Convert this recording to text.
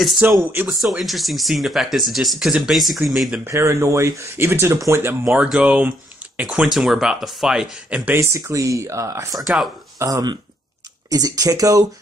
It was so interesting seeing the fact that it's just because it basically made them paranoid, even to the point that Margot and Quentin were about to fight. And basically, I forgot, is it Kiko?